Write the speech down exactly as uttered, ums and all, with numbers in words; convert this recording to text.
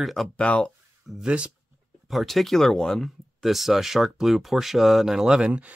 About this particular one, this uh, Shark Blue Porsche nine eleven,